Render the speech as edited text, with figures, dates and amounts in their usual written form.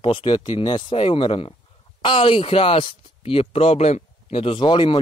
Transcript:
Postojati, ne, sve je umereno. Ali hrast je problem, ne dozvolimo.